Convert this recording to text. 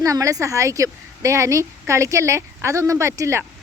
നമ്മളെ സഹായിക്കും. ദേ അനി, കളിക്കല്ലേ, അതൊന്നും പറ്റില്ല.